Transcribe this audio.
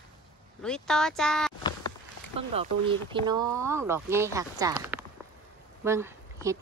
ลุยต่อจ้า เบิ่งดอกตรงนี้พี่น้อง ดอกใหญ่คักจ้า เบิ่ง เห็ด